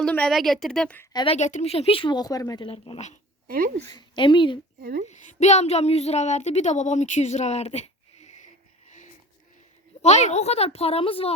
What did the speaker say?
Aldım eve getirdim. Eve getirmişim, hiçbir bok vermediler bana. Emin misin? Eminim. Emin. Bir amcam 100 lira verdi, bir de babam 200 lira verdi. Hayır, o kadar paramız var.